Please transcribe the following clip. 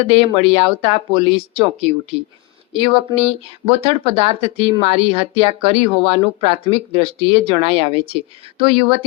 મૃતદેહ મળી આવતા પોલીસ ચોંકી ઉઠી. યુવકની બોથડ પદાર્થથી મારી હત્યા કરી હોવાનું પ્રાથમિક દ્રષ્ટિએ જણાઈ આવે છે. તો યુવતી.